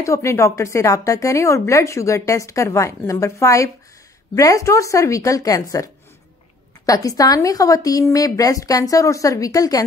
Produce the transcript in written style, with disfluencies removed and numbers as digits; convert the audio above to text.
तो अपने डॉक्टर से राब्ता करें और blood sugar test करवाएं। नंबर 5, ब्रेस्ट और सर्विकल कैंसर। पाकिस्तान में खवातीन में ब्रेस्ट कैंसर और सर्विकल कैंसर।